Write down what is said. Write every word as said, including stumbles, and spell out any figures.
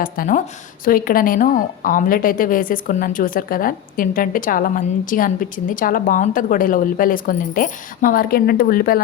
చేస్తాను. సో ఇక్కడ నేను ఆమ్లెట్ అయితే వేసేసుకున్నాను, చూసారు కదా. తింటంటే చాలా మంచిగా అనిపించింది, చాలా బాగుంటుంది కూడా ఇలా ఉల్లిపాయలు వేసుకొని తింటే. మా వారికి ఏంటంటే ఉల్లిపాయలు.